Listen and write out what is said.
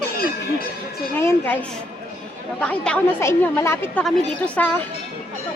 So ngayon guys, papakita ko na sa inyo. Malapit na kami dito sa